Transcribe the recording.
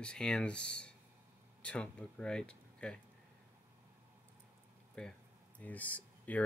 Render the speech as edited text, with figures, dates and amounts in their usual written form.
His hands don't look right. Okay. But yeah, he's